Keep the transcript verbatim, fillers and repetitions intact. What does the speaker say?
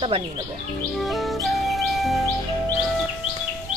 বানিয়ে নেব।